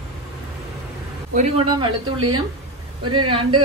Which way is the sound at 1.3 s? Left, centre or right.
Centre.